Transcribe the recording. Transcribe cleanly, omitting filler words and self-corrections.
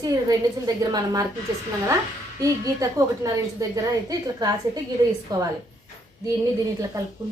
2 ఇంచుల దగ్గర మనం మార్కింగ్ చేసుకున్నాం కదా, ఈ గీతకు 1.5 ఇంచు దగ్గర అయితే ఇట్లా క్రాస్ అయితే గీత తీసుకోవాలి. దీన్ని ఇట్లా కలుపుకుంటూ.